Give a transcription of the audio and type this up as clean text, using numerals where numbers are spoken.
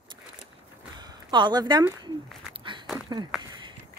All of them.